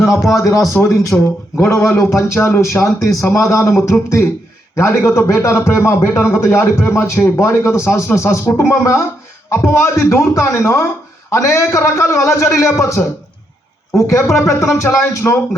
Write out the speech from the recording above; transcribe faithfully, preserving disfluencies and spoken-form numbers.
అపవాదిరా శోధించు. గొడవలు, పంచాలు, శాంతి, సమాధానము, తృప్తి. యాడిగతో బేటాన ప్రేమ, బేటానగతో యాడి ప్రేమ చేయి, బాడీగతో శాసన సాస్ కుటుంబమా అపవాది దూర్తా నేను అనేక రకాలు అలజడి లేపచ్చు. ఊ కేపర పెత్తనం చలాయించును.